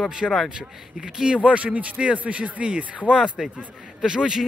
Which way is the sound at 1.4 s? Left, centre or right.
Right.